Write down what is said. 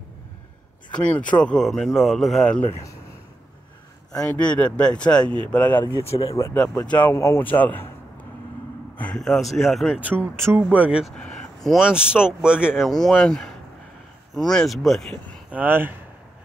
To clean the truck up, man. Lord, look how it's looking. I ain't did that back tire yet, but I gotta get to that right there. But y'all, I want y'all to, y'all see how clean. Two buckets, one soap bucket and one rinse bucket. All right.